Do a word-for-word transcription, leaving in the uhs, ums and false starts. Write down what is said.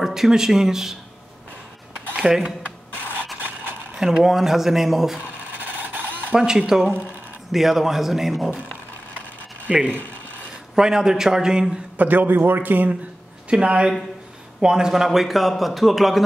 Two machines, okay, and one has the name of Panchito, the other one has the name of Lily. Right now they're charging, but they'll be working tonight. One is gonna wake up at two o'clock in the